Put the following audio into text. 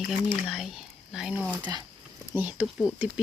นี่ก็มีหลายหลายหน่อจ้ะ นี่ตุปุติปิ